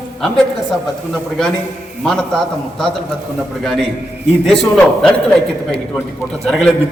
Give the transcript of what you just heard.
అంబేద్కర్ సాబ్ బతుకున్నప్పుడు కానీ, మన తాత ముత్తాతలు బతుకున్నప్పుడు కానీ ఈ దేశంలో దళితుల ఐక్యతపై ఇటువంటి కుట్ర జరగలేదు.